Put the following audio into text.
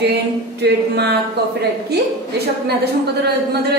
Trademark, copyright কি এসব মেধা সম্পদের মধ্যে।